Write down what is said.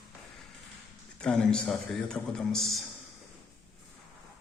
Bir tane misafir yatak odamız.